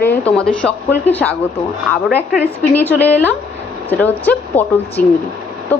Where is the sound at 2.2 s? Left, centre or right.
Centre.